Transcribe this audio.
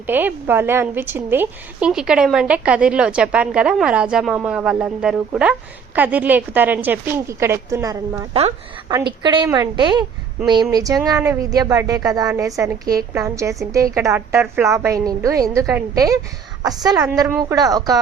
అంటే భలే అనిపించింది. ఇంక ఇక్కడ ఏమంటే కదిర్లో చెప్పాను కదా, మా రాజామామ వాళ్ళందరూ కూడా కదిర్లో ఎక్కుతారని చెప్పి ఇంక ఇక్కడ ఎక్కుతున్నారనమాట. అండ్ ఇక్కడ ఏమంటే మేము నిజంగానే విద్య బర్త్డే కదా అనేసి అని కేక్ ప్లాన్ చేసింటే ఇక్కడ అట్టర్ ఫ్లాప్ అయినిండు. ఎందుకంటే అస్సలు అందరము కూడా ఒక